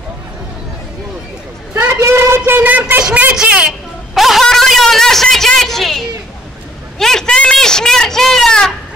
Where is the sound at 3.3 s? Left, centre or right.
Right.